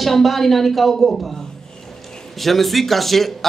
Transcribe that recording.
Shambani na nikaogopa. Je me suis caché.